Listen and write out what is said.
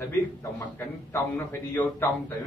Biết động mạch cảnh trong nó phải đi vô trong tại.